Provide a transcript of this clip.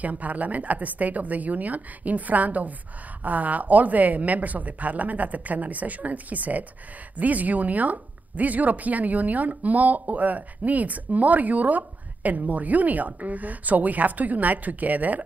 Parliament at the State of the Union in front of all the members of the Parliament at the plenary session, and he said, this union, this European Union needs more Europe and more union. So we have to unite together.